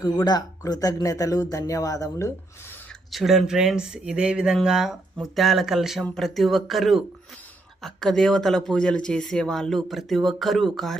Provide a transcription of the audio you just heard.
కూడా కృతజ్ఞతలు, ధన్యవాదములు. చూడండి ఫ్రెండ్స్, ఇదే విధంగా ముత్యాల కలశం ప్రతి ఒక్కరూ అక్క దేవతల పూజలు చేసేవాళ్ళు ప్రతి ఒక్కరూ.